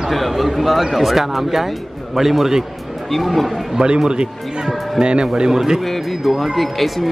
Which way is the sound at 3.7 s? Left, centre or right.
Right.